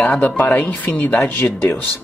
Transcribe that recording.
Para a infinidade de Deus.